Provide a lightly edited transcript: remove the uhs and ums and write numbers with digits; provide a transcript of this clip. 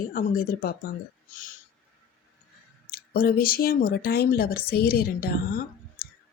அவங்க எதிர்பார்ப்பாங்க. ஒரு விஷயம் ஒரு டைமில் அவர் செய்கிறேன்டா.